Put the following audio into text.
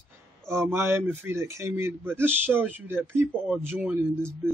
My admin fee that came in, but this shows you that people are joining this business.